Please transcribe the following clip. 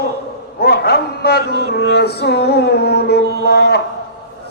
মুহাম্মাদুর রাসূলুল্লাহ।